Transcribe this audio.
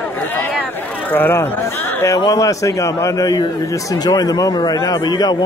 Right on. And one last thing, I know you're just enjoying the moment right now, but you got one.